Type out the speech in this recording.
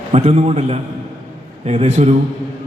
മറ്റൊന്നും കൊണ്ടല്ല, ഏകദേശം ഒരു